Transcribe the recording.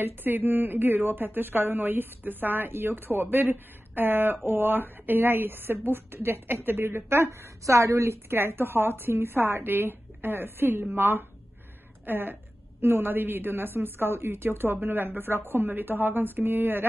Siden Guro og Petter skal jo nå gifte seg i oktober og reise bort rett etter bryllupet, så er det jo litt greit å ha ting ferdig filma, noen av de videoene som skal ut i oktober-november, for da kommer vi til å ha ganske mye å gjøre.